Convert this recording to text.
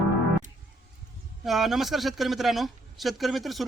नमस्कार शेतकरी मित्रांनो, शेतकरी मित्र.